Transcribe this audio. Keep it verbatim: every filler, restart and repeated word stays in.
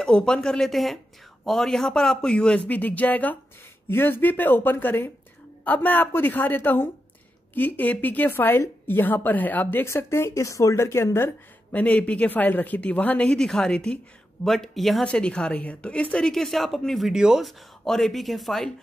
Open कर लेते हैं और यहाँ पर आपको U S B दिख जाएगा। U S B पे ओपन करें। अब मैं आपको दिखा देता हूँ कि A P K file यहाँ पर है। आप देख सकते हैं इस फोल्डर के अंदर मैंने A P K file रखी थी, वहाँ नहीं दिखा रही थी बट यहाँ से दिखा रही है। तो इस तरीके से आप अपनी वीडियोस और A P K file.